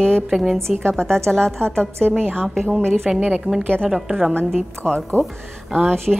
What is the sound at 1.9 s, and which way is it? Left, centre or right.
Speech, right.